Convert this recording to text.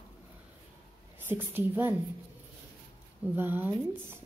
61. Ones.